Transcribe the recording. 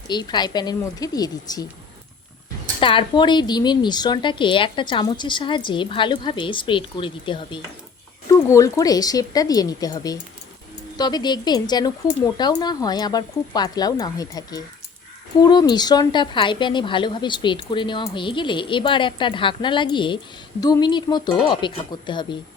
এই ফ্রাই প্যানের মধ্যে দিয়ে দিচ্ছি। তারপর এই ডিমের মিশ্রণটাকে একটা চামচের সাহায্যে ভালোভাবে স্প্রেড করে দিতে হবে। একটু গোল করে শেপটা দিয়ে নিতে হবে। তবে দেখবেন যেন খুব মোটাও না হয়, আবার খুব পাতলাও না হয়ে থাকে। পুরো মিশ্রণটা ফ্রাই প্যানে ভালোভাবে স্প্রেড করে নেওয়া হয়ে গেলে এবার একটা ঢাকনা লাগিয়ে 2 মিনিট মতো অপেক্ষা করতে হবে।